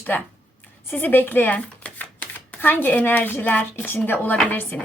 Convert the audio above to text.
Sizi bekleyen hangi enerjiler içinde olabilirsiniz?